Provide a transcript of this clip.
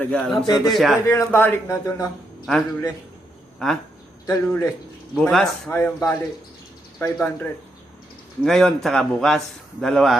Nag-aalmusal ko siya. Pwede lang balik na to, no? Ha? Sa Lunes. Ha? Sa Lunes. Bukas? Ngayon balik. 500. Ngayon, tsaka bukas. Dalawa.